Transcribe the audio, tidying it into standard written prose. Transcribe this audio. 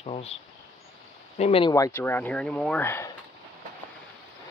Ain't many whites around here anymore.